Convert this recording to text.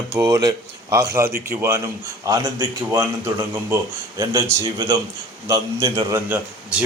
പോലെ ആഹ്ലാദിക്കുവാനും ആനന്ദിക്കുവാനും തുടങ്ങുമ്പോൾ എന്റെ ജീവിതം നന്ദി നിറഞ്ഞ.